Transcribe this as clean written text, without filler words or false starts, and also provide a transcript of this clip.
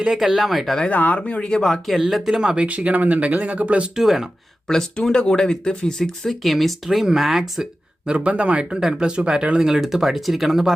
ഇതിലേക്കെല്ലാമായിട്ട്, അതായത് ആർമി ഒഴികെ ബാക്കി എല്ലാത്തിലും അപേക്ഷിക്കണമെന്നുണ്ടെങ്കിൽ നിങ്ങൾക്ക് +2 വേണം. +2-ന്റെ കൂടെ വിത്ത് physics, chemistry, maths നിർബന്ധമായിട്ടും 10+2 പാറ്റേണിൽ നിങ്ങൾ എടുത്ത് പഠിച്ചിരിക്കണം എന്ന്.